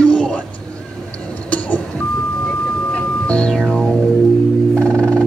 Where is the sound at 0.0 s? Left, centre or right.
Centre.